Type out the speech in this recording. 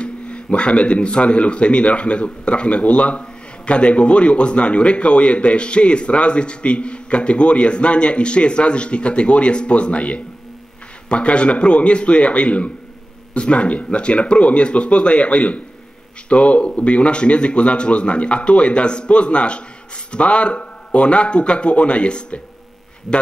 Muhammed ibn Salih al-Uthaymin rahimehullah, kada je govorio o znanju, rekao je da je šest različitih kategorija znanja i šest različitih kategorija spoznaje. Pa kaže, na prvom mjestu je ilm, znanje. Znači, na prvo mjesto spoznaje je ilm, što bi u našem jeziku značilo znanje. A to je da spoznaš stvar onakvu kakvu ona jeste. Da